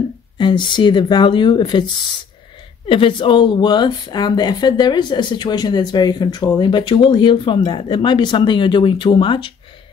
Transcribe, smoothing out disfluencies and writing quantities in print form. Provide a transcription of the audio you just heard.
and see the value, if it's all worth the effort. There is a situation that's very controlling, but you will heal from that. It might be something you're doing too much.